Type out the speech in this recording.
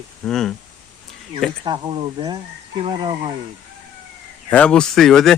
হুম। ওই কাপড় ওটা কিবা রং হয়। হ্যাঁ বুঝছি, ওই যে।